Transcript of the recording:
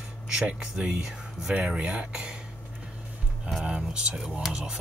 Check the Variac. Let's take the wires off.